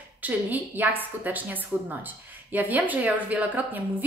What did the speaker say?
czyli jak skutecznie schudnąć. Ja wiem, że ja już wielokrotnie mówiłam,